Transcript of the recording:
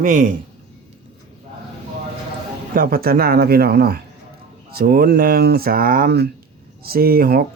มี ลาวพัฒนาเนาะพี่น้องเนาะ 01346